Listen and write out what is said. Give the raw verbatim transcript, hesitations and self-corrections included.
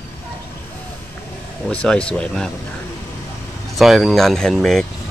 โอ้ยสร้อยสวยมาก สร้อยเป็นงาน handmade.